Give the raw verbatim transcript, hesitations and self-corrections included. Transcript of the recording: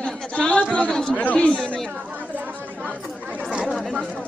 చాలా ప్రోగ్రామ్స్ ఉన్నాయి, ప్లీజ్.